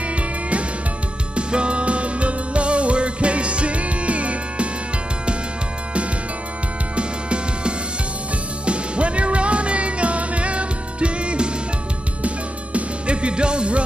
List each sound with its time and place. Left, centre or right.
0.1 s music: right
7.0 s music: right
12.7 s music: right